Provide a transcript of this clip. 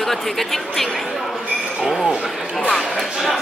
얘가 되게 탱탱해. 오. 우와.